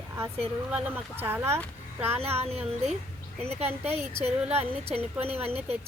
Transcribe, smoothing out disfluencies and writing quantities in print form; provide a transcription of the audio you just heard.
ఆ చెరువు వల్ల మాకు చాలా ప్రాణహాని ఉంది. ఎందుకంటే ఈ చెరువులో అన్ని చనిపోయినవన్నీ తెచ్చి.